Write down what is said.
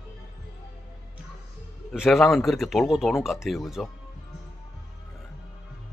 세상은 그렇게 돌고 도는 것 같아요. 그죠?